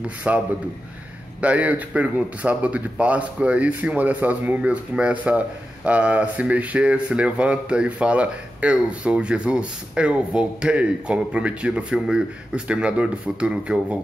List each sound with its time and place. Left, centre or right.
0.0 s speech: centre
1.4 s speech: right